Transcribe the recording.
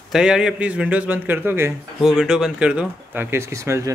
तैयार है, please Windows बंद कर दोगे? वो विंडो बंद कर दो ताकि इसकी स्मेल जो।